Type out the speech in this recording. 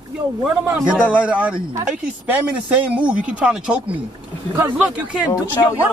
Yo, word of my mother. Get that lighter out of here. You keep spamming the same move. You keep trying to choke me. Because look, you can't do yo, word of